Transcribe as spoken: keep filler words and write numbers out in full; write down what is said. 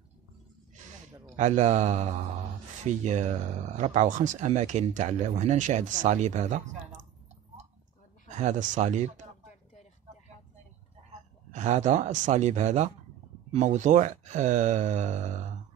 على في أربعة وخمس أماكن تاع. وهنا نشاهد الصليب هذا، هذا الصليب، هذا الصليب هذا موضوع آه.